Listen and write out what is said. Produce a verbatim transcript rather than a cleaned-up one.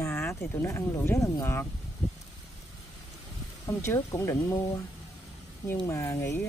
Nhà thì tụi nó ăn lựu rất là ngọt. Hôm trước cũng định mua nhưng mà nghĩ.